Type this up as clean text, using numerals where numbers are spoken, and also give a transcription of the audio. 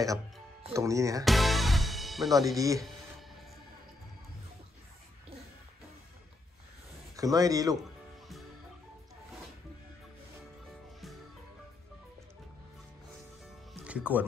กับตรงนี้เนี่ยฮะ ไม่นอนดีๆ คือไม่ดีลูก คือโกรธ